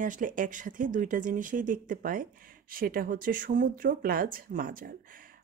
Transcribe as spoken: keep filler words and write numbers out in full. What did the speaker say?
আসলে একসাথে দুইটা জিনিসই দেখতে পায়, সেটা হচ্ছে সমুদ্র প্লাস মাজার।